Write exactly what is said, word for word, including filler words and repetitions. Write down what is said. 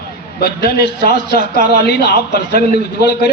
બધાને સાથ સહકાર આલીને આ પ્રસંગને ઉજ્જવળ કર્યો.